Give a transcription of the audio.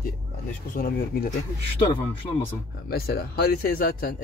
Ben de uzanamıyorum ileri. Şu tarafa mı? Şuna mı basalım? Mesela haritayı zaten.